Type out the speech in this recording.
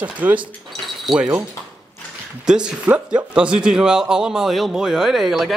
Chartreuse. Oh joh. Het is geflipt, joh. Dat ziet hier wel allemaal heel mooi uit eigenlijk.